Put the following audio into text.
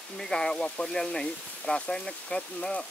मी वापरलेलं नाही. रासायनिक खत न.